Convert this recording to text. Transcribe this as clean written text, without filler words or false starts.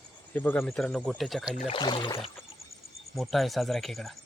हे बघा मित्रांनो, गोट्याच्या खाली लपलेले हे काय मोठा आहे साजरा खेकडा.